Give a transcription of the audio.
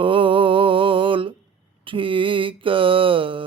ঠিকানা।